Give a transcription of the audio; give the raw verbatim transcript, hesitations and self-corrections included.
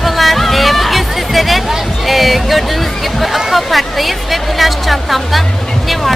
Merhabalar. Ee, Bugün sizlere e, gördüğünüz gibi Aquapark'tayız ve plaj çantamda ne var?